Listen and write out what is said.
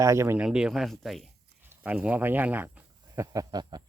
จะเป็นหยังเดียวให้ใส่ ปานหัวพญานาค